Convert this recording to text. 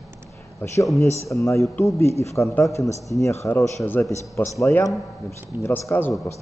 Вообще у меня есть на ютубе и ВКонтакте на стене хорошая запись по слоям. Я не рассказываю, просто.